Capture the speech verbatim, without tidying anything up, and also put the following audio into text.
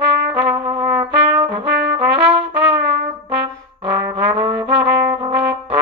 (no speech)